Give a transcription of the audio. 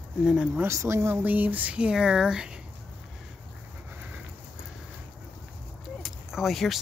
And then I'm rustling the leaves here. Oh, I hear